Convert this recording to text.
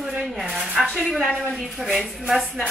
Tsura niya. Actually, wala naman difference. Mas na